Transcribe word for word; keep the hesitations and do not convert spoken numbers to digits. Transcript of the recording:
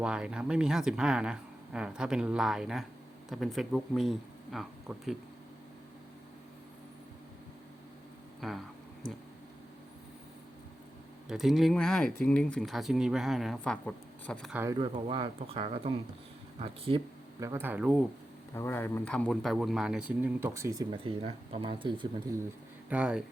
Y นะครับ ไม่มี ห้าสิบห้า นะอ่าถ้าเป็น Line นะ ถ้าเป็น Facebook มีอ้าวกดผิด อ่าเนี่ย เดี๋ยวทิ้งลิงก์ไว้ให้ ทิ้งลิงก์สินค้าชิ้นนี้ไว้ให้นะ ฝากกด subscribe ด้วยเพราะว่าพ่อค้าก็ต้อง อัดคลิปแล้วก็ถ่ายรูป แล้วก็อะไรมันทำวนไปวนมาในชิ้นหนึ่งตก สี่สิบ นาทีนะ ประมาณ สี่สิบ นาทีได้